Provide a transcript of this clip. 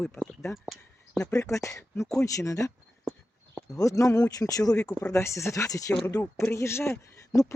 Випадок, да? Наприклад, ну кончена, да? Одному чоловіку продасться за 20 євро, другу приїжджає, ну.